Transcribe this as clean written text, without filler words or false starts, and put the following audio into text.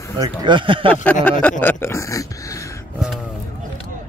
Ek gaan nou.